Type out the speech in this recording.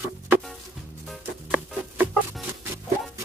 (no speech)